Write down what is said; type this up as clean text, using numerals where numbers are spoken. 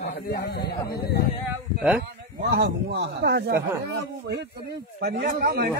हैं? वहाँ हुआ है। कहाँ? वही पनिया कम है ना।